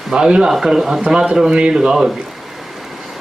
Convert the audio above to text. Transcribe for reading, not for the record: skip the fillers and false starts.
బావిలో అక్కడ అంత మాత్రం నీళ్లు కావు అవి.